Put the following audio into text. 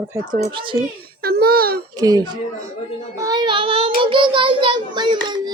খাইতে বসছি। আম্মু। কি? ওই বাবা আমাকে কাল একবার।